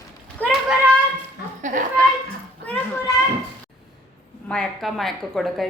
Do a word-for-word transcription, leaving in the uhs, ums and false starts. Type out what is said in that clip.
మా అక్క మా అక్క కొడుకు.